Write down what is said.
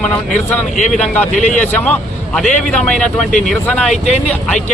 మనం నిరసన ఏ విధంగా తెలియజేశామో అదే విధమైనటువంటి నిరసన అయితేంది, ఐక్య.